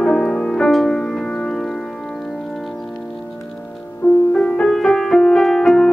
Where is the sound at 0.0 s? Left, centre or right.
Centre.